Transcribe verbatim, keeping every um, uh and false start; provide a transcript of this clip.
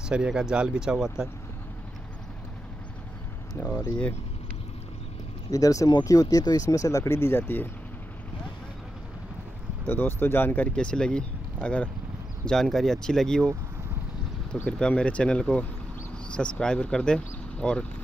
सरिया का जाल बिछा हुआ था। और ये इधर से मोकी होती है तो इसमें से लकड़ी दी जाती है। तो दोस्तों जानकारी कैसी लगी? अगर जानकारी अच्छी लगी हो तो कृपया मेरे चैनल को सब्सक्राइब कर दें और।